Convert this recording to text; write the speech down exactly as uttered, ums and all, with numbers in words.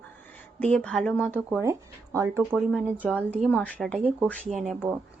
দিয়ে ভালো মতো করে অল্প পরিমাণে জল দিয়ে মশলাটাকে কষিয়ে নেব।